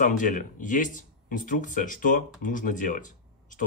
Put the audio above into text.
Самом деле есть инструкция, что нужно делать. Что